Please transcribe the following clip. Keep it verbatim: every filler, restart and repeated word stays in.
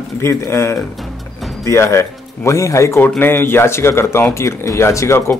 भी दिया है। वहीं हाई कोर्ट ने याचिकाकर्ताओं की याचिका को।